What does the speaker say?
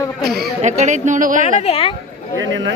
ಯಾಕಡೆ ಐತ್ ನೋಡು.